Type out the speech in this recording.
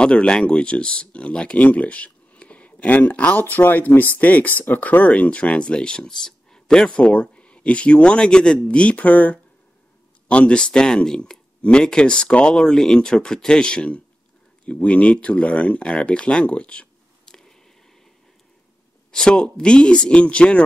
Other languages like English. And outright mistakes occur in translations. Therefore, if you want to get a deeper understanding, make a scholarly interpretation, we need to learn Arabic language. So these in general.